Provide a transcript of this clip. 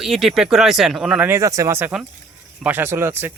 ইটি pack করে আইছেন, ওনারা নিয়ে যাচ্ছে মাছ, এখন বাসায় চলে যাচ্ছে।